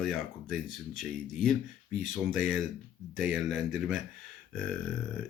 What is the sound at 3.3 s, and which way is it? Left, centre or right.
Speech, centre.